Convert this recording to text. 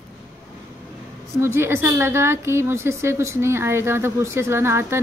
मुझे ऐसा लगा कि मुझे से कुछ नहीं आएगा, मतलब क्रोशिया चलाना आता।